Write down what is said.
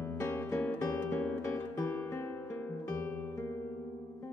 (no speech)